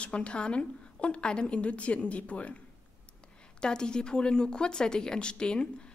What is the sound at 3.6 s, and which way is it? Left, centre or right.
A woman's voice, left.